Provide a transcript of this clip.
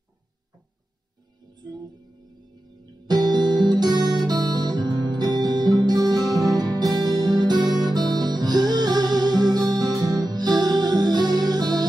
Two.